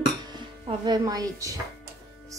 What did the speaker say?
Avem aici.